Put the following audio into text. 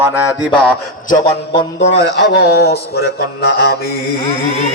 বানায় দিবা। জবান বন্ধ নয়, আওয়াজ করে কন্যা আমিন।